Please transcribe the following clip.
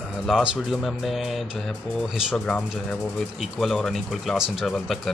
Last video में हमने जो है वो हिस्टोग्राम जो है वो विद इक्वल और unequal class interval तक कर।